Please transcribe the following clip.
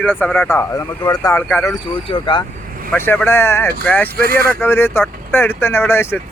സമരാട്ടോ. അത് നമുക്ക് ഇവിടുത്തെ ആൾക്കാരോട് ചോദിച്ചു നോക്കാം. പക്ഷെ ഇവിടെ ക്രാഷ് ബാരിയറൊക്കെ അവർ തൊട്ടടുത്ത് തന്നെ ഇവിടെ.